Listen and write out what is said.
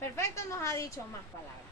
Perfecto nos ha dicho más palabras.